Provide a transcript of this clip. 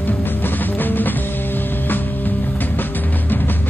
(no speech)